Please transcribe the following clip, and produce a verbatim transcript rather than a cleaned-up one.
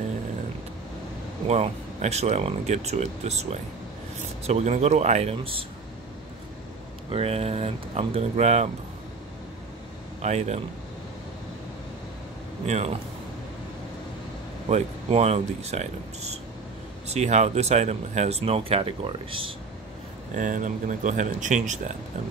And well, actually I wanna get to it this way. So we're gonna go to items, and I'm gonna grab item, you know, like one of these items. See how this item has no categories, and I'm gonna go ahead and change that. I'm